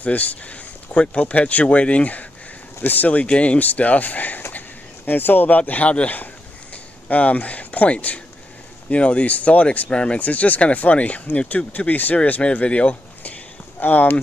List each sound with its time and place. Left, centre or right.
0.0 s speech: left
4.5 s a sound: left
5.7 s speech: left